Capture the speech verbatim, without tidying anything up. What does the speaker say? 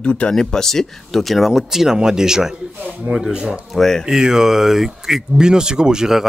D'août année passée, tokende bango ntina mois de juin. Mois de juin. Ouais. Et, euh, et bino sikoyo bogéraka.